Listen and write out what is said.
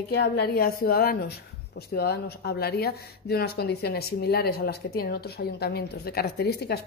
¿Qué hablaría Ciudadanos? Pues Ciudadanos hablaría de unas condiciones similares a las que tienen otros ayuntamientos de características.